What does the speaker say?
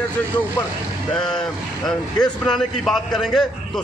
के ऊपर केस बनाने की बात करेंगे तो।